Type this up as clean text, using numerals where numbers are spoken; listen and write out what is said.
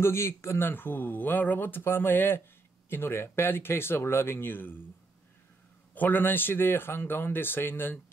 연극이 끝난 후와 로버트 파머의 이 노래 Bad Case of Loving You. 혼란한 시대의 한가운데 서 있는.